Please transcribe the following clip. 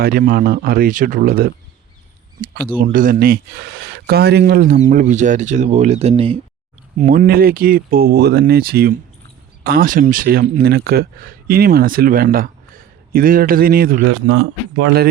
കാര്യമാണ് അറിയിച്ചിട്ടുള്ളത്. അതുകൊണ്ട് തന്നെ കാര്യങ്ങൾ നമ്മൾ വിചാരിച്ചതുപോലെ തന്നെ മുന്നിലേക്ക് പോവുക തന്നെ ചെയ്യും. ആ സംശയം നിനക്ക് ഇനി മനസ്സിൽ വേണ്ട. ഇത് കേട്ടതിനെ തുടർന്ന് വളരെ.